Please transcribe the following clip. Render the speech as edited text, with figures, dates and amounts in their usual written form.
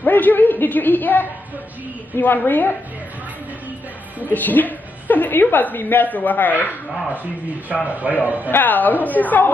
What did you eat? Did you eat yet? You want to read it? Look at you. You must be messing with her. Nah, she be trying to play all the time. Oh, she's so